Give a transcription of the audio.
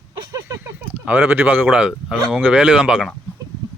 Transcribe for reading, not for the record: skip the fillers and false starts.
அவரை பற்றி பார்க்கக்கூடாது, அவங்க உங்கள் வேலையை தான் பார்க்கணும்.